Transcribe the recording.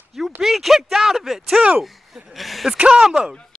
You be kicked out of it, too! It's comboed!